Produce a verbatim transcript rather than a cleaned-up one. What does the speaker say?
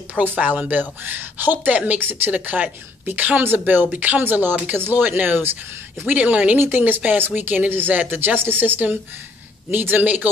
Profiling bill. Hope that makes it to the cut, becomes a bill, becomes a law, because Lord knows if we didn't learn anything this past weekend, it is that the justice system needs a makeover.